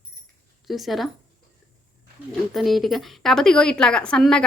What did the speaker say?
చూసారా ఎంత నీట్గా. కాకపోతే ఇగో ఇట్లాగా సన్నగా.